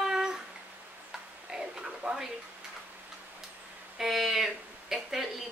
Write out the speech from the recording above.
El que no lo puedo abrir. Este lip